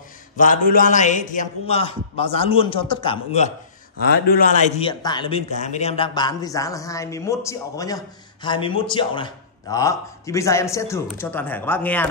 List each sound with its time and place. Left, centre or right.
0.4 s a man's voice: left; by 12.1 s centre